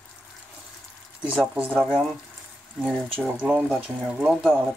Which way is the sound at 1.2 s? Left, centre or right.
Centre.